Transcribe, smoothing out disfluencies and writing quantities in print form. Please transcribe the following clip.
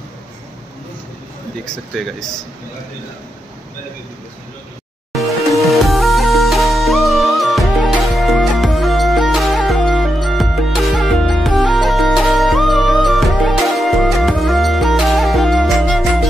देख सकते हैं गाइस।